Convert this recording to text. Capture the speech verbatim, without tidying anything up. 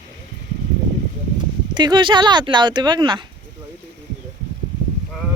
ती खुशाला हात लावते बघ ना.